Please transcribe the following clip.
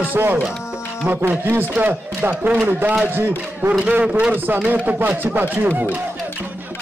Sola, uma conquista da comunidade por meio do orçamento participativo.